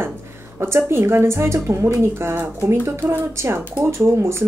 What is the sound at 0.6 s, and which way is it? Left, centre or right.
A woman's voice, right.